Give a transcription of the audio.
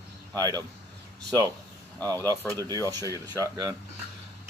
item. So without further ado, I'll show you the shotgun.